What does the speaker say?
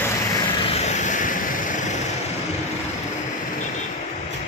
(no speech)